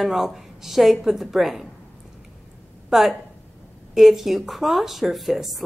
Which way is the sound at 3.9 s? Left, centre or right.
Centre.